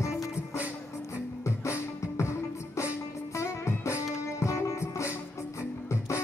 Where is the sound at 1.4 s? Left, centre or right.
Left.